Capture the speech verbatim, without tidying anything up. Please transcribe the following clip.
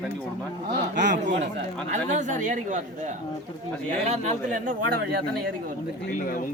தண்ணி ஓடுமா? அதுதான் சார் ஏரிக்கு வருது. அது எல்லா நிலத்துல இருந்து ஓட வழியா தானே ஏரிக்கு வருது. இல்ல.